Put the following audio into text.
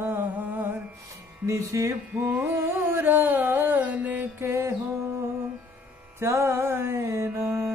নিশি ফুরালে কেহ চায় না।